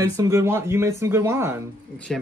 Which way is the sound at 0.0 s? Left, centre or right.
Centre.